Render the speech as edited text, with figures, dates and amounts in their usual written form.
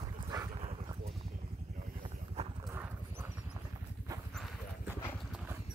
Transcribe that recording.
Just like any other sports team, you have younger players coming in. Yeah.